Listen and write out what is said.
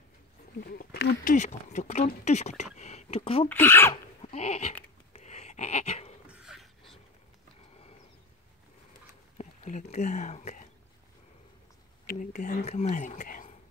Крутышка, ты крутышка, ты крутышка. Хулиганка. Хулиганка маленькая.